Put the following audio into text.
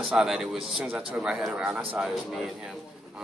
I saw that it was, as soon as I turned my head around, I saw it was me and him.